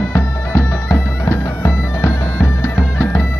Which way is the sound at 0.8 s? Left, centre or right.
Left.